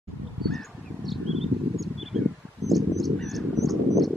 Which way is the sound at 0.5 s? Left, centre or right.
Centre.